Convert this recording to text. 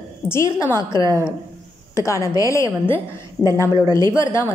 ஜீரணமாக்குறதுக்கான வேலையை வந்து இந்த நம்மளோட லிவர் தான்.